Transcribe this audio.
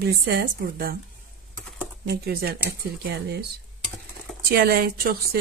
Bilsəz buradan nə gözəl ətir gəlir. Çiyələyi çox.